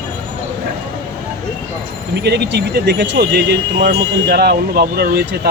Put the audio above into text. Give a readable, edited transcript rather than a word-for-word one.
তুমি কি নাকি টিভিতে দেখেছো যে তোমার মতন যারা অন্য বাবুরা রয়েছে?